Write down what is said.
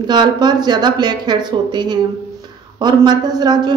गाल पर ज़्यादा ब्लैक हेड्स होते हैं और मर्द हज़रात जो।